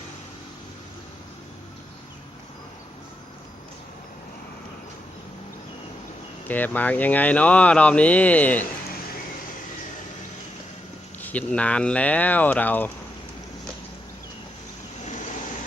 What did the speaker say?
แกหมากยังไงเนาะรอบนี้ คิดนานแล้วเรา